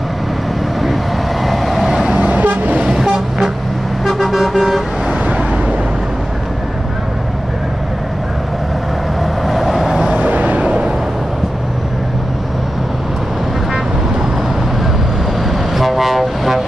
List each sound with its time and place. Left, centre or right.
1.4 s vehicle: centre
2.1 s toot: right
2.9 s vehicle: centre
9.5 s vehicle: centre
10.0 s vehicle: right
15.7 s vehicle: centre